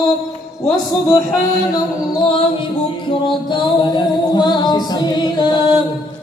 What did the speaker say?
Wa subhanallahi bukratan wa asila.